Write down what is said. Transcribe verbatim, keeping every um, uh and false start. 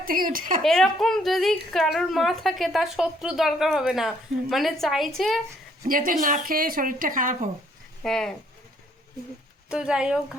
থেকে উঠে। এরকম যদি কারোর মা থাকে তার শত্রু দরকার হবে না, মানে চাইছে যাতে না খেয়ে শরীরটা খারাপ হোক। হ্যাঁ, তো যাই হোক।